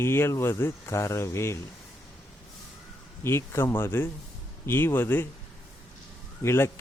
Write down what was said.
இயல்வது கரவேல் ஈக்கமது ஈவது.